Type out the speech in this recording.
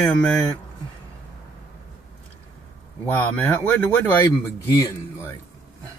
Man. Wow, man. Where do I even begin? Like,